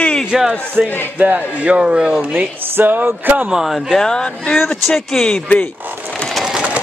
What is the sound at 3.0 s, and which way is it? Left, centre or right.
Speech, right.